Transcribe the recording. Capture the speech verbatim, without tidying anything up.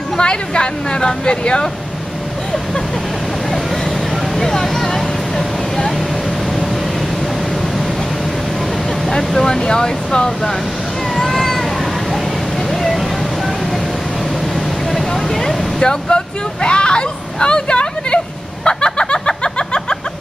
Might have gotten that on video. You are funny, Sophia. That's the one he always falls on. You wanna go again? Don't go too fast. Oh, Dominic.